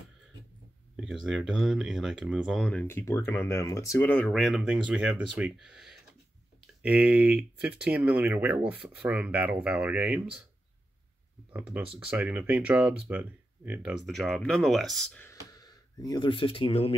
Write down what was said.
Because they are done and I can move on and keep working on them. Let's see what other random things we have this week. A 15mm werewolf from Battle Valor Games. Not the most exciting of paint jobs, but it does the job nonetheless. Any other 15mm